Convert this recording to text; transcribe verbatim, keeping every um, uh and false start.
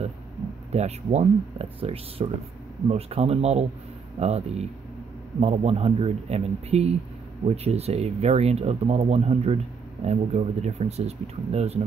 Dash one, that's their sort of most common model. Uh, the Model one hundred M and P, which is a variant of the Model one hundred, and we'll go over the differences between those in a